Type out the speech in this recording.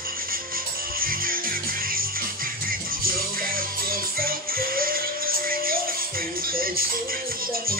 9 3 chiều sắp tới.